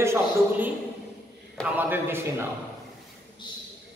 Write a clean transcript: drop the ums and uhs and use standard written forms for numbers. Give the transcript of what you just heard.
শব্দগুলি আমাদের দেশে নাও।